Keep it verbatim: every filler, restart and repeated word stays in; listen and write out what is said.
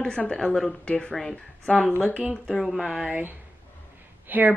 Do something a little different. So I'm looking through my hair.